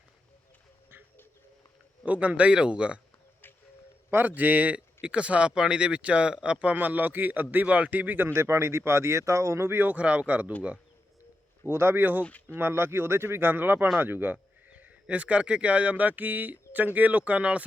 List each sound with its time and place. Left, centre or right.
2.0 s speech: right
4.1 s a man's voice: right
7.5 s a man's voice: right
8.3 s speech: right
9.7 s a man's voice: right
10.0 s speech: right
11.6 s speech: right
12.2 s speech: left
12.5 s speech: right
13.5 s a man's voice: right
14.7 s speech: right